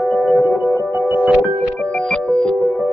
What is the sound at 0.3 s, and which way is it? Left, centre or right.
Music, centre.